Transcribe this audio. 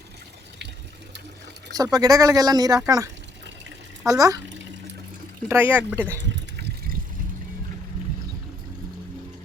ಸ್ವಲ್ಪ ಗಿಡಗಳಿಗೆಲ್ಲ ನೀರು ಹಾಕೋಣ ಅಲ್ವಾ? ಡ್ರೈ ಆಗಿಬಿಟ್ಟಿದೆ.